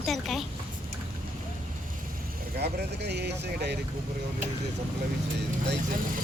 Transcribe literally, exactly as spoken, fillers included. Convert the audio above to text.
तर काय? अरे घाबरायचं काय, यायचंय डायरेक्ट कोपरगावला यायचंय, संपला विषय, जायचंय.